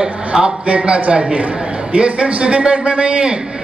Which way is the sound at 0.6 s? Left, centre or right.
Right.